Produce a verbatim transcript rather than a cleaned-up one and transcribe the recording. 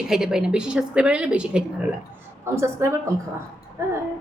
খাইতে পারি না। বেশি সাবস্ক্রাইবার হলে বেশি খাইতে ভালো লাগে, কম সাবস্ক্রাইবার কম খাওয়া। বাই।